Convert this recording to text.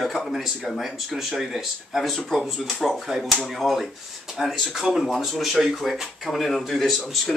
A couple of minutes ago, mate, I'm just going to show you this. Having some problems with the throttle cables on your Harley, and it's a common one. I just want to show you quick. Coming in and do this. I'm just going